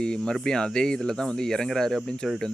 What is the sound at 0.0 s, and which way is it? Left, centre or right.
Speech, centre.